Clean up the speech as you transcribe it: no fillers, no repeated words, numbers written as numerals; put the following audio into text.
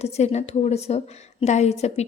आहे ना थोडंसं डाळीचं पीठ.